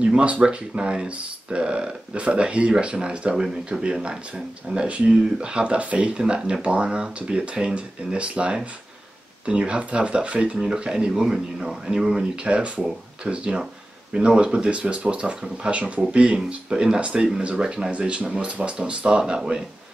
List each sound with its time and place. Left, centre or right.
0.0 s speech: right